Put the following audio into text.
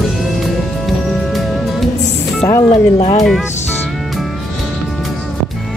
Sala Lilás.